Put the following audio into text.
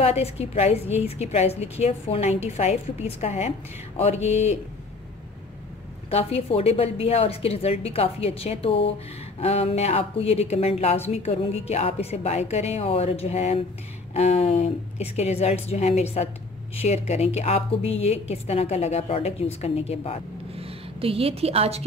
बात है इसकी प्राइस, ये इसकी प्राइस लिखी है 495 रुपीज़ का है और ये काफ़ी अफोर्डेबल भी है और इसके रिज़ल्ट भी काफ़ी अच्छे हैं। तो मैं आपको ये रिकमेंड लाजमी करूँगी कि आप इसे बाय करें और जो है इसके रिज़ल्ट्स जो हैं मेरे साथ शेयर करें कि आपको भी ये किस तरह का लगा प्रोडक्ट यूज़ करने के बाद। तो ये थी आज की।